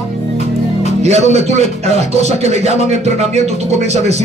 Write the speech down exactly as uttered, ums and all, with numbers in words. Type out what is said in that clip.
Y a donde tú le, a las cosas que le llaman entrenamiento, tú comienzas a decir.